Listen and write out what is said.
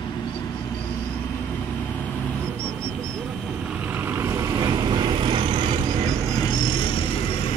(no speech)